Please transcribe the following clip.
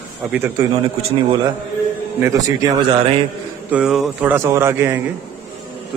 अभी तक तो इन्होंने कुछ नहीं बोला, नहीं तो सीटियाँ बजा रहे हैं। तो थोड़ा सा और आगे आएंगे। तो।